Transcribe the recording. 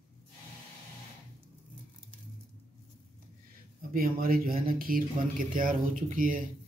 अभी हमारी जो है ना खीर बन के तैयार हो चुकी है।